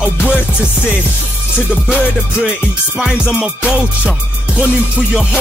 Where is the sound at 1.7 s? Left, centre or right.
Centre.